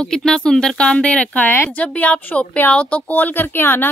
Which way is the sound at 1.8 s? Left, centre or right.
Left.